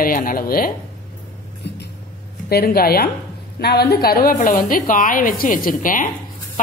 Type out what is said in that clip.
தேவையான அளவு பெருங்காயம். நான் வந்து கருவேப்பிலை வந்து காய வச்சு வச்சுருக்கேன்.